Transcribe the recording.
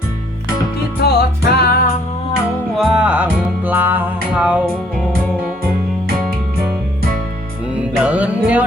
ที่ทอดช้างว่างเปล่า เดินเดียว